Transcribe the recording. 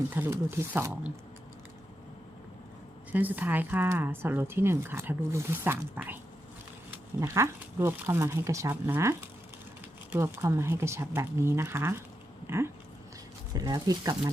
ทะลุรูที่2เส้นสุดท้ายค่ะสอดรูที่1ค่ะทะลุรูที่3ไป นะคะ รวบเข้ามาให้กระชับนะ รวบเข้ามาให้กระชับแบบนี้นะคะนะ เสร็จแล้วพลิกกลับมา